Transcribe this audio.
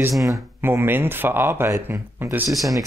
Diesen Moment verarbeiten. Und das ist ja nichts.